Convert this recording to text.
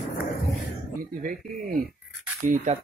A gente vê que está.